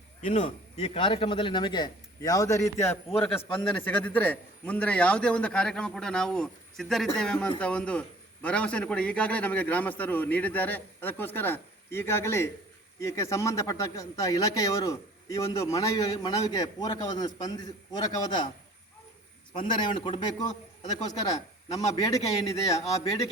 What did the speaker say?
ಇನ್ನು ಈ ಕಾರ್ಯಕ್ರಮದಲ್ಲಿ ನಮಗೆ ಯಾವುದೇ ರೀತಿಯ ಪೂರಕ ಸ್ಪಂದನೆ ಸಿಗದಿದ್ದರೆ ಮುಂದಿನ ಯಾವುದೇ ಒಂದು ಕಾರ್ಯಕ್ರಮ ಕೂಡ ನಾವು ಸಿದ್ಧರಿದ್ದೇವೆ ಎಂಬಂಥ ಒಂದು ಭರವಸೆಯನ್ನು ಕೂಡ ಈಗಾಗಲೇ ನಮಗೆ ಗ್ರಾಮಸ್ಥರು ನೀಡಿದ್ದಾರೆ. ಅದಕ್ಕೋಸ್ಕರ ಈಗಾಗಲೇ ಇದಕ್ಕೆ ಸಂಬಂಧಪಟ್ಟಂಥ ಇಲಾಖೆಯವರು ಈ ಒಂದು ಮನವಿಗೆ ಪೂರಕವಾದ ಸ್ಪಂದನೆಯನ್ನು ಕೊಡಬೇಕು. ಅದಕ್ಕೋಸ್ಕರ ನಮ್ಮ ಬೇಡಿಕೆ ಏನಿದೆಯಾ ಆ ಬೇಡಿಕೆ.